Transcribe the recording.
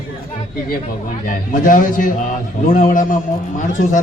ભક્તિ જે ભગવાન જાય. મજા આવે છે? હા. લુણાવાડામાં માણસો સારા.